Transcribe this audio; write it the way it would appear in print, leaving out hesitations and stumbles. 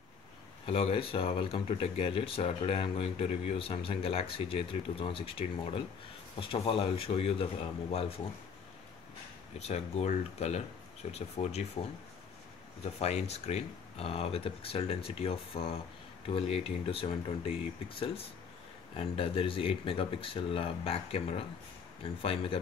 Hello guys, welcome to Tech Gadgets. Today I am going to review Samsung Galaxy J3 2016 model. First of all, I will show you the mobile phone. It's a gold color, so it's a 4G phone. It's a 5-inch screen with a pixel density of 1280 into 720 pixels, and there is 8 megapixel back camera and 5